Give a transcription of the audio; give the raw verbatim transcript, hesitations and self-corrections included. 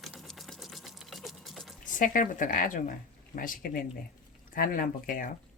색깔부터가 아주 막 맛있게 된대. 간을 한번 볼게요.